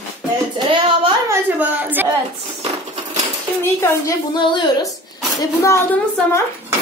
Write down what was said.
Evet, tereyağı var mı acaba? Evet. Şimdi ilk önce bunu alıyoruz. Ve bunu aldığımız zaman